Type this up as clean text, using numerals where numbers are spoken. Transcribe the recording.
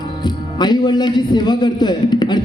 आई वडिलांची सेवा करतोय आणि.